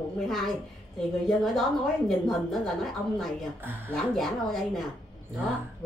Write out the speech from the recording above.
Quận 12 thì người dân ở đó nói nhìn hình đó là nói ông này lãng giảng ở đây nè. Đó.